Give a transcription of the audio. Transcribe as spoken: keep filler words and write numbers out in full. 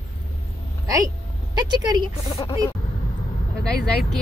I touch करिए। Guys Zahid की।